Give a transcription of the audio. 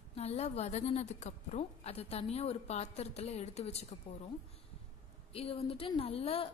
நல்லா வதங்கினதுக்கப்புறம் அதை தனியாக ஒரு பாத்திரத்தில் எடுத்து வச்சுக்க போகிறோம். இது வந்துட்டு நல்லா